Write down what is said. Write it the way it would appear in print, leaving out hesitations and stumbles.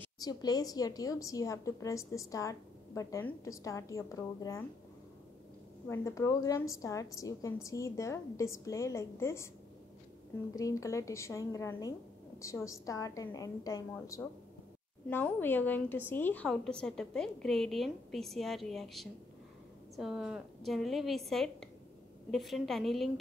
Once you place your tubes, you have to press the start button to start your program. When the program starts, you can see the display like this. In green color it is showing running. It shows start and end time also. Now we are going to see how to set up a gradient PCR reaction. So generally we set different annealing